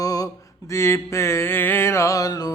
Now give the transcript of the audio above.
দীপের আলো।